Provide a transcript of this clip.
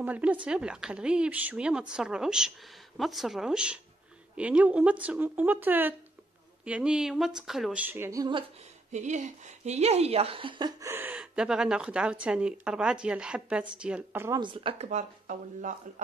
البنات غير بالعقل، غير بشوية، ما تسرعوش، ما تسرعوش يعني، وما تقلوش يعني، ما هي هي هي. دابا غناخذ عاوتاني 4 ديال الحبات ديال الرمز الأكبر او لا.